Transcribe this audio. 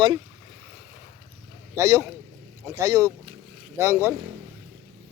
Kayo. Ang kayo dang kuan.